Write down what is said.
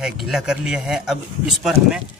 गीला कर लिया है। अब इस पर हमें